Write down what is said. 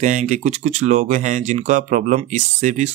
हैं कि कुछ कुछ लोग हैं जिनका प्रॉब्लम इससे भी।